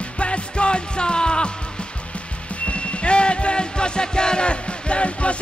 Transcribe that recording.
Bez końca! I tylko siekiery, tylko.